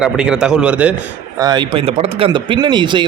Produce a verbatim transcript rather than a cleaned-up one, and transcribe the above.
அப்படிங்கிற தகவல் வருது. இப்போ இந்த படத்துக்கு அந்த பின்னணி இசை.